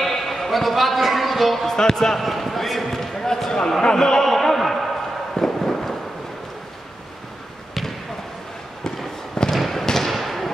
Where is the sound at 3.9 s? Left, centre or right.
Centre.